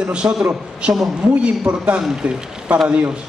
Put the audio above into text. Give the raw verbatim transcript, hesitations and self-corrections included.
De nosotros somos muy importantes para Dios.